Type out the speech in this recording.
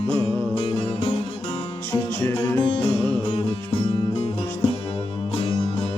Çiçek açmış.